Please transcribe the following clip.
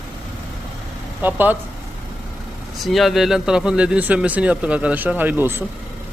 Kapat. Sinyal verilen tarafın ledinin sönmesini yaptık arkadaşlar. Hayırlı olsun.